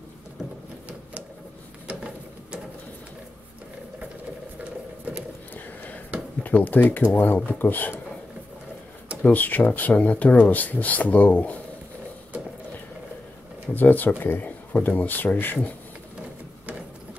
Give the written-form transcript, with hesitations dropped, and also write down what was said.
It will take a while because those chucks are notoriously slow, but that's okay for demonstration.